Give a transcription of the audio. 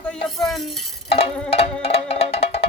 Ayyappan.